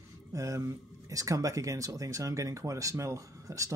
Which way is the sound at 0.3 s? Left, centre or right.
Right.